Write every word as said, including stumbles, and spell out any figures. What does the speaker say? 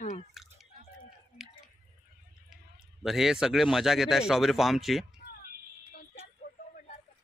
तर हे सगळे मजा घेत आहे स्ट्रॉबेरी फार्मची.